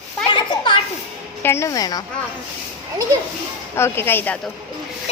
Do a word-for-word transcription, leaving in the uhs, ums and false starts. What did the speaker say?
പാട്ട്. രണ്ടും വേണോ? എനിക്ക്. ഓക്കെ, കൈ താത്തോ.